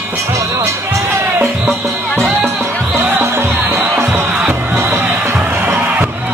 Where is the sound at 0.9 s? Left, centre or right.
Right.